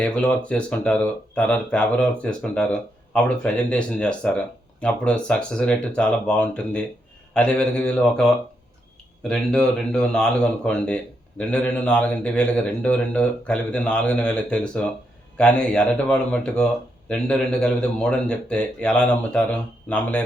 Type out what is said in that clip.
Table work చేసుకుంటారు, తర్వాత paper work చేసుకుంటారు, అప్పుడు ప్రజెంటేషన్ చేస్తారు. అప్పుడు సక్సెస్ రేటు చాలా బాగుంటుంది. అదేవిధంగా వీళ్ళు ఒక 2 2 4 అనుకోండి, 2 2 4 అంటే వీళ్ళకి 2 2 కలిపితే 4 అని వీళ్ళకి తెలుసు. కానీ ఎదటివాడు మట్టుకు 2 2 కలిపితే 3 అని చెప్తే ఎలా నమ్ముతారు? నమ్మలేరు.